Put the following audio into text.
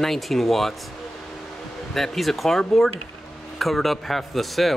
19 watts. That piece of cardboard covered up half the cell.